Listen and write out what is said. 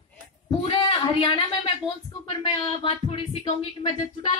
पूरे हरियाणा में मैं बोल सकूं, पर मैं बात थोड़ी सी कहूंगी कि मैं जब चुटाला।